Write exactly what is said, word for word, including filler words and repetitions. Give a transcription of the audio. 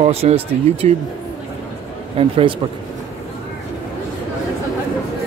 Posting this to YouTube and Facebook.